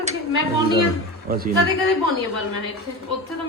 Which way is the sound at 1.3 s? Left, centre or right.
Right.